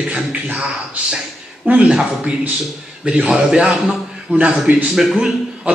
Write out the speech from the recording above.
Kan klare sig, uden at have forbindelse med de højere verdener, uden at have forbindelse med Gud. Og